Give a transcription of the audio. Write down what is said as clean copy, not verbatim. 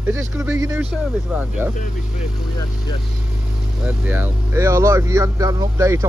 Is this going to be your new service van, Joe? Service vehicle, yes, yes. Bloody hell. Yeah, a lot of you haven't had an update.